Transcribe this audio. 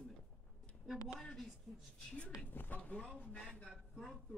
And why are these kids cheering? A grown man got thrown through.